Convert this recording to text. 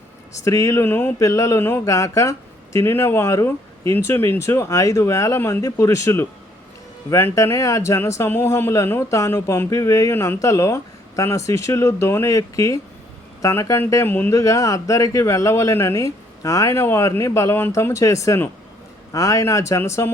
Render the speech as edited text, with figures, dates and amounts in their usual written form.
స్త్రీలును పిల్లలును గాక తినినవారు ఇంచుమించు 5,000 మంది పురుషులు. వెంటనే ఆ జనసమూహములను తాను పంపివేయునంతలో తన శిష్యులు దోనె ఎక్కి తనకంటే ముందుగా అద్దరికి వెళ్ళవలెనని ఆయన వారిని బలవంతము చేసెను. ఆయన ఆ జనసమూహ.